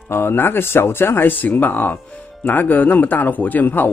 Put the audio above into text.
拿个小枪还行吧啊，拿个那么大的火箭炮。